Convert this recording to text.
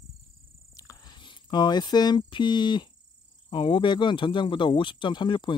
S&P 500은 전장보다 50.31포인트.